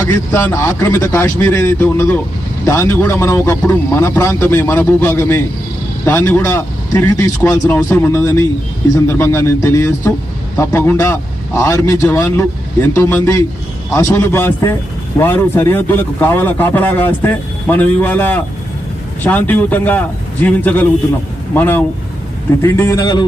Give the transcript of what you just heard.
పాకిస్తాన్ ఆక్రమిత కాశ్మీర్ ఏదైతే ఉన్నదో దాన్ని కూడా మనం ఒకప్పుడు మన ప్రాంతమే, మన భూభాగమే, దాన్ని కూడా తిరిగి తీసుకోవాల్సిన అవసరం ఉన్నదని ఈ సందర్భంగా నేను తెలియజేస్తూ, తప్పకుండా ఆర్మీ జవాన్లు ఎంతో మంది అసూలు బాస్తే, వారు సరిహద్దులకు కాపలా కాస్తే మనం ఇవాళ శాంతియుతంగా జీవించగలుగుతున్నాం, మనం తిండి తినగలుగుతున్నాం.